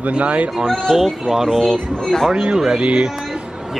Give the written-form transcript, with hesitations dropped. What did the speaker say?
The night on full throttle. Are you ready?